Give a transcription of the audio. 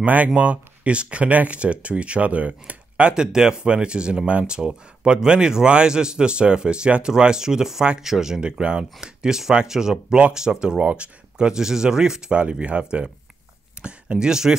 Magma is connected to each other at the depth when it is in the mantle, but when it rises to the surface, you have to rise through the fractures in the ground. These fractures are blocks of the rocks because this is a rift valley we have there. And these rift